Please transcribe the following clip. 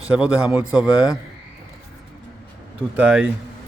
Przewody hamulcowe. Tutaj.